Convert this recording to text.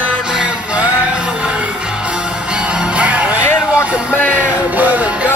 And ran away. And walked a man with a